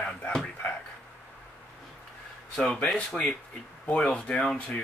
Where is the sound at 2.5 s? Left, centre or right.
Centre.